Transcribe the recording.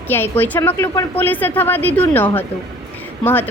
ક્યાંય કોઈ છમકલું પણ પોલીસે થવા દીધું ન હતું. મહત્વ.